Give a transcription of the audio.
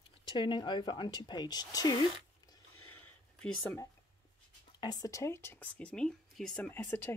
Turning over onto page 2, use some acetate,